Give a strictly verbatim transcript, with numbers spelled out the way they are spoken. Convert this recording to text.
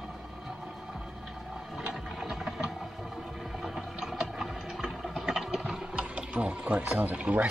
Oh god, it sounds aggressive.